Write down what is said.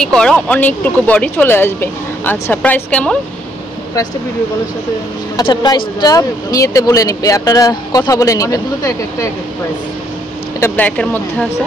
করা অনেকটুকু বডি চলে আসবে। আচ্ছা, প্রাইস কেমন? প্রাইসটা ভিডিও কলের সাথে। আচ্ছা, প্রাইসটা ইয়েতে বলে নিবে, আপনারা কথা বলে নেবেন। অনেকগুলো তো এক একটা এক এক প্রাইস। এটা ব্ল্যাকের মধ্যে আছে।